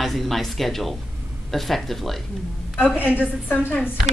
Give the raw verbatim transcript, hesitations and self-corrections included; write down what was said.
My schedule effectively. Okay, and does it sometimes feel